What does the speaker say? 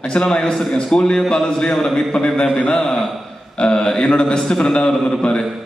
ஆக்சுவலாக நான் யோசிச்சிருக்கேன், ஸ்கூல்லேயோ காலேஜ்லேயோ அவரை மீட் பண்ணியிருந்தேன் அப்படின்னா என்னோட பெஸ்ட் ஃப்ரெண்டாக இருந்திருப்பாரு.